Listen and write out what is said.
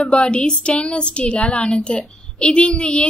பாடி stainless ஸ்டீலால் ஆனது. இது இந்த